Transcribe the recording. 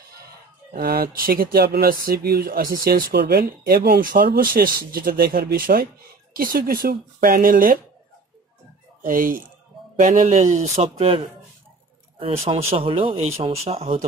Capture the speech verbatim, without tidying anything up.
সেক্ষেত্রে আপনারা সিপিইউ আইসি চেঞ্জ করবেন। এবং সর্বশেষ যেটা দেখার বিষয়, কিছু কিছু প্যানেলের এই প্যানেলের সফটওয়্যার সমস্যা হলেও এই সমস্যা হতে।